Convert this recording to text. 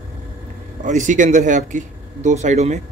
और इसी के अंदर है आपकी दो साइडों में।